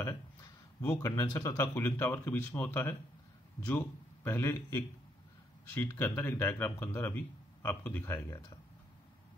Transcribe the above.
है वो कंडेंसर तथा कूलिंग टावर के बीच में होता है, जो पहले एक शीट के अंदर, एक डायग्राम के अंदर अभी आपको दिखाया गया था।